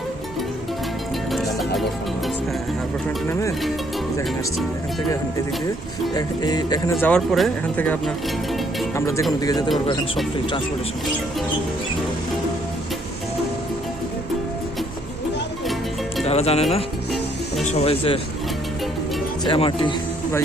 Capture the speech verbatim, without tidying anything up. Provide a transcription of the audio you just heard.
হ্যাঁ, হারবার ফ্রন্ট নামে যেখানে আসছি, এখান থেকে এখন এদিকে এই এখানে যাওয়ার পরে এখান থেকে আপনার আমরা যে কোনো দিকে যেতে পারবো। এখানে সব ফ্রি ট্রান্সপোর্টেশন। যারা জানে না তারা সবাই যে এমআরটি বা।